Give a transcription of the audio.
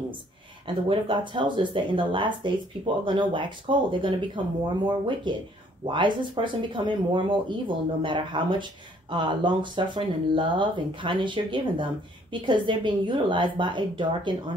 And the word of God tells us that in the last days, people are going to wax cold. They're going to become more and more wicked. Why is this person becoming more and more evil, no matter how much long suffering and love and kindness you're giving them? Because they're being utilized by a dark and